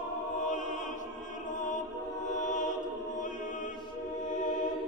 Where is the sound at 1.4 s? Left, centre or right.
Left.